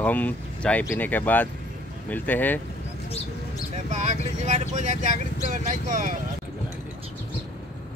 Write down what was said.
हम चाय पीने के बाद मिलते हैं।